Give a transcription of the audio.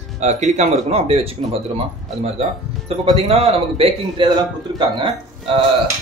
கிழிக்காமல் இருக்கணும், அப்படியே வச்சுக்கணும் பத்திரமா, அது மாதிரி தான். ஸோ இப்போ பார்த்தீங்கன்னா நமக்கு பேக்கிங் ட்ரே அதெல்லாம் கொடுத்துருக்காங்க.